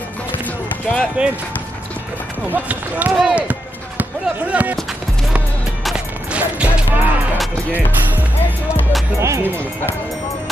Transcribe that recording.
Shot in. Oh my God. Put it up, put it up. For the game. Put the team on his back.